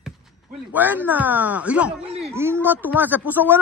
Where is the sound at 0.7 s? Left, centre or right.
Centre.